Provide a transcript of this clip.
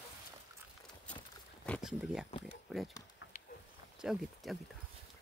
진드기 약 뿌려주고. 저기도.